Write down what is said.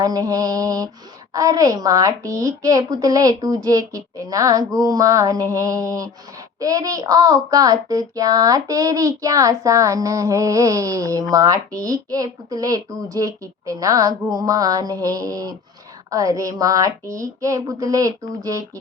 है. अरे माटी के पुतले, तुझे कितना गुमान है. तेरी औकात क्या, तेरी क्या शान है. माटी के पुतले, तुझे कितना गुमान है. अरे माटी के पुतले, तुझे.